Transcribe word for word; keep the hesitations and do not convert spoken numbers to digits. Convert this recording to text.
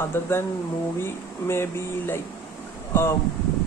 Other than movie, maybe like um.